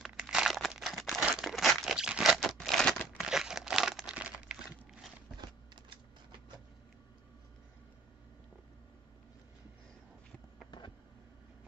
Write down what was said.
(no speech)